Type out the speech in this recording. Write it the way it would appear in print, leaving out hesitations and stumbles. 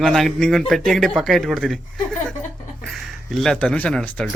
ನಿಂಗೊಂದು ಪೆಟ್ಟಿ ಅಂಗಡಿ ಪಕ್ಕ ಇಟ್ಕೊಡ್ತೀನಿ. ಇಲ್ಲ, ತನುಷ ನಡೆಸ್ತಾಳೆ.